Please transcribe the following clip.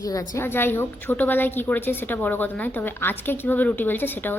গেছে। আর যাই হোক, ছোটোবেলায় কি করেছে সেটা বড় কথা নয়, তবে আজকে কিভাবে রুটি বেলছে সেটা।